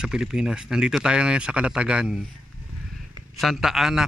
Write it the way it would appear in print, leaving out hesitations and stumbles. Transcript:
Sa Pilipinas. Nandito tayo ngayon sa Calatagan, Santa Ana,